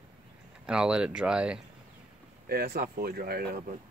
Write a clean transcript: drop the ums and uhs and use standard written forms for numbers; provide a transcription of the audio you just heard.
And I'll let it dry. Yeah, it's not fully dry right now, but.